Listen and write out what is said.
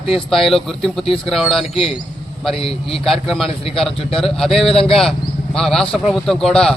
జాతీయ స్థాయిలో గుర్తింపు తీసుకురావడానికి మరి ఈ కార్యక్రమాన్ని శ్రీకారం చుట్టారు. అదేవిధంగా మన రాష్ట్ర ప్రభుత్వం కూడా.